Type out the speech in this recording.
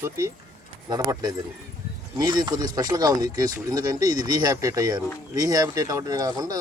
తోటి నడపట్లేదని. మీది కొద్దిగా స్పెషల్గా ఉంది కేసు, ఎందుకంటే ఇది రీహాబిటేట్ అయ్యారు. రీహాబిటేట్ అవ్వడమే కాకుండా